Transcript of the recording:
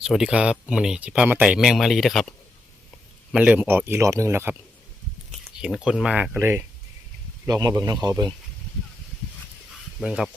สวัสดีครับมื้อนี้สิพามาไต่แมงมาลีนะครับ มันเริ่มออกอีกรอบนึงแล้วครับ เห็นคนมาก็เลย ลองมาเบิ่งน้องเขาเบิ่ง เบิ่งครับ